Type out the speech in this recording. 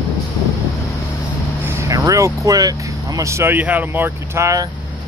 And real quick, I'm going to show you how to mark your tire.